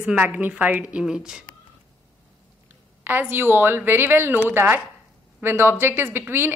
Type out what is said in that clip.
Magnified image. As you all very well know that when the object is between